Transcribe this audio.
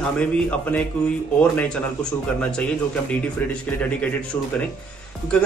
हमें भी अपने कोई और नए चैनल को शुरू करना चाहिए जो कि हम DD free dish के लिए डेडिकेटेड शुरू करें, क्योंकि अगर